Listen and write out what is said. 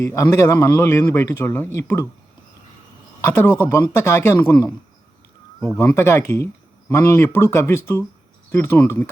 అందు కదా మనలో లేనిది బయట చూడలేం. ఇప్పుడు అతడు ఒక బొంత కాకి అనుకుందాం. ఓ బొంత కాకి మనల్ని ఎప్పుడూ కవ్విస్తూ తిడుతూ ఉంటుంది.